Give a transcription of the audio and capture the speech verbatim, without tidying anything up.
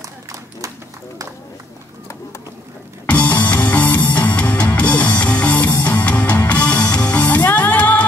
안녕하세요.